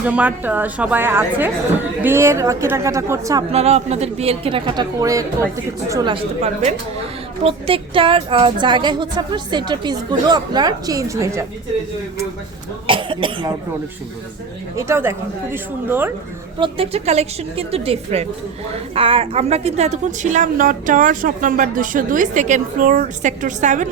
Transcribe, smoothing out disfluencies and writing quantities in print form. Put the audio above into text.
জমাট সবাই আছে, বিয়ের কেনাকাটা করছে। আপনারাও আপনাদের বিয়ের কেনাকাটা করতে কিন্তু চলে আসতে পারবেন। প্রত্যেকটার জায়গায় হচ্ছে আপনার সেন্টার পিসগুলো আপনার চেঞ্জ হয়ে যাবে। এই ফ্লাওয়ারটা অনেক সুন্দর। এটাও দেখেন খুবই সুন্দর, প্রত্যেকটা কালেকশন কিন্তু ডিফারেন্ট। আর আমরা কিন্তু এতক্ষণ ছিলাম north tower, shop number 202, second floor, sector 7।